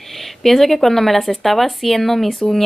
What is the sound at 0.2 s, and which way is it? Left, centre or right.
Speech, centre.